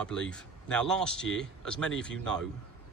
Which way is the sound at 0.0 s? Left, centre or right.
Centre.